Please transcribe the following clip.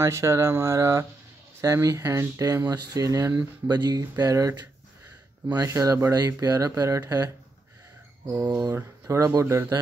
माशाअल्लाह हमारा semi hand tame Australian budgie parrot, माशाअल्लाह बड़ा ही प्यारा पैरट है और थोड़ा बहुत डरता है।